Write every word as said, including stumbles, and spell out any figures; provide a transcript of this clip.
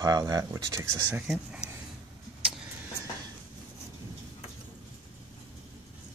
Compile that, which takes a second.